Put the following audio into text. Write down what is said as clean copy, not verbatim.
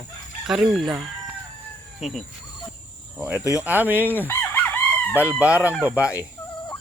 Karimla. Oh, ito yung aming balbarang babae.